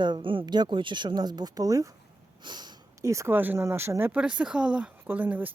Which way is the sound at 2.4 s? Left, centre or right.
Right.